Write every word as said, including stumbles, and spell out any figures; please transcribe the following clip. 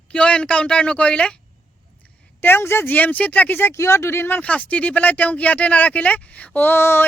কিয় এনকাউণ্টাৰ নকৰিলে? তেওঁক যে জি এম চিত ৰাখিছে, কিয় দুদিনমান শাস্তি দি পেলাই তেওঁক ইয়াতে নাৰাখিলে? অ'।